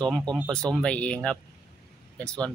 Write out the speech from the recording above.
ผมผสมไว้เองครับ เป็นส่วน